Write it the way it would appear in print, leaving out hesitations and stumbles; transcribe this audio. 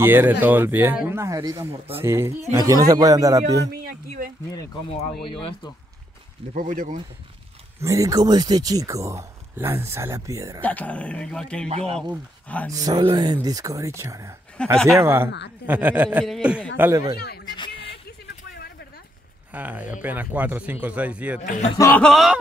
Hiere todo el pie. Unas heridas mortales. Sí. Aquí no se puede andar a pie. Aquí ve. Miren cómo hago yo esto. Después voy yo con esto. Miren cómo este chico lanza la piedra. Igual que yo. Solo en Discovery Channel. Así es, va. Mire, mire, mire. Dale, pues. Ay, apenas 4, 5, 6, 7.